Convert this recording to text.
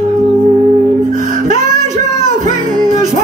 As your fingers.